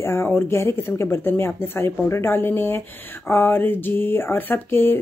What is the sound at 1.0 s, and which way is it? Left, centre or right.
Speech, left.